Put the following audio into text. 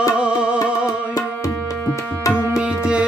তুমি যে।